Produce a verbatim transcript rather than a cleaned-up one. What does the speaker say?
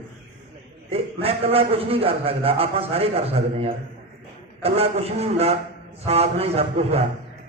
تے میں اکلا کجھ نہیں کر سکدا، آپاں سارے کر سکدے یار۔ اکلا کجھ نہیں ہوندا، ساتھ نال ہی سب کجھ آ۔